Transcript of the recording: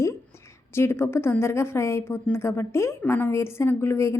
జీడిపప్పు తొందరగా ఫ్రై అయిపోతుంది కాబట్టి మనం వేరుశెనగ గుళ్ళు వేగిన.